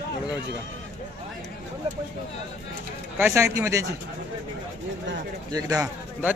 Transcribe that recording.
वडगावची का? काय सांगितली मग त्यांची? 1.10. दात.